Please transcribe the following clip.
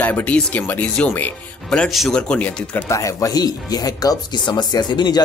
Diabetes के मरीजों में ब्लड शुगर को नियंत्रित करता है। वहीं यह कब्ज की समस्या से भी निजात।